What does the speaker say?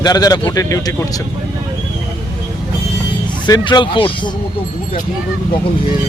যারা যারা ভোটের ডিউটি করছেন, সেন্ট্রাল ফোর্স। মতো বুথ এখনো পর্যন্ত দখল হয়ে।